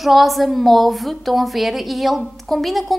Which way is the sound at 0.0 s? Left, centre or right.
Centre.